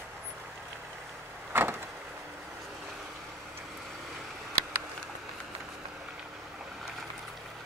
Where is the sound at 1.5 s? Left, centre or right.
Right.